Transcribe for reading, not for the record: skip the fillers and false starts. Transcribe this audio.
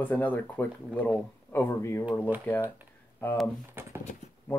With another quick little overview or look at. One